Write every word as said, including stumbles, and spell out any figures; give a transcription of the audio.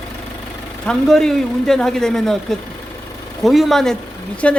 장거리 운전하게 되면은 그 고유만의 미션에.